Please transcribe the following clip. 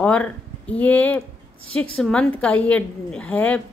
और ये 6 मंथ का ये है।